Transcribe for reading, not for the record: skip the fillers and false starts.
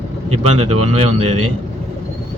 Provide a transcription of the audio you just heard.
ఇబ్బంది అవుతుంది. One way ఉంది అది.